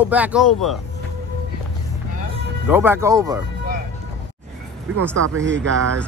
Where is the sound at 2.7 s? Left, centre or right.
Centre.